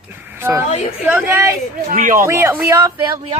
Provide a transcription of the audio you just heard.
So guys, we all failed. We all.